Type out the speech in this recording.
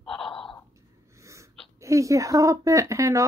Ich habe ein.